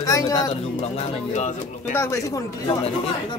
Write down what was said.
Anh người ta toàn dùng lòng ngang này nhiều. Chúng ta vệ sinh khuẩn Lòng này thì ít.